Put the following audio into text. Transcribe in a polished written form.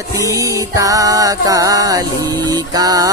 Sita Kalika.